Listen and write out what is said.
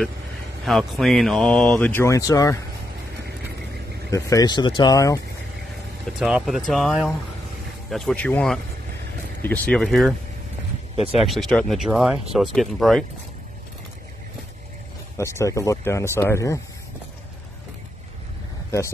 How clean all the joints are. The face of the tile, the top of the tile. That's what you want. You can see over here, it's actually starting to dry, so it's getting bright. Let's take a look down the side here. That's